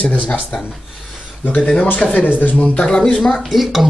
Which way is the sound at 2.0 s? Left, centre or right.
Left.